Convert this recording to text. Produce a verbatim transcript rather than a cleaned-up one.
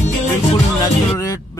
बिल्कुल natural rate.